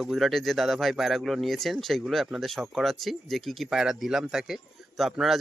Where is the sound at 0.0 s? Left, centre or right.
Centre.